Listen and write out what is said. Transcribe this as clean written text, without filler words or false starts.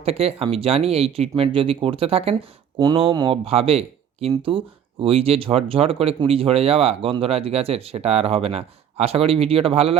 থেকে আমি জানি এই ট্রিটমেন্ট যদি করতে থাকেন কোনোভাবে কিন্তু ওই যে ঝরঝর করে কুঁড়ি ঝরে যাওয়া গন্ধরাজ গাছের, সেটা আর হবে না। আশা করি ভিডিওটা ভালো।